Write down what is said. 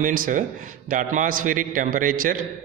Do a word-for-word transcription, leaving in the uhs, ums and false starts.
Means the atmospheric temperature.